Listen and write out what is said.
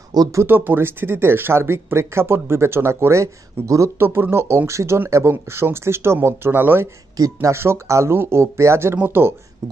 উদ্ভূত পরিস্থিতিতে সার্বিক প্রেক্ষাপট বিবেচনা করে গুরুত্বপূর্ণ অংশীজন এবং সংশ্লিষ্ট মন্ত্রণালয় কীটনাশক, আলু ও পেঁয়াজের মতো।